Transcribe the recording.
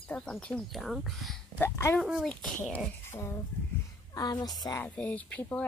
Stuff. I'm too young, but I don't really care. So I'm a savage. People are